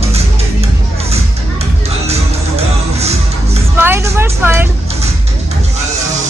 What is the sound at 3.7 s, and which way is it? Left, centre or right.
Music, centre.